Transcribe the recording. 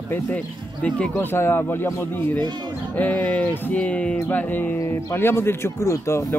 Sapete di che cosa vogliamo dire? Parliamo del ciucruto.